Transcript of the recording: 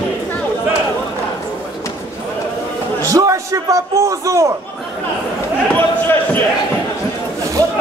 Жестче по пузу!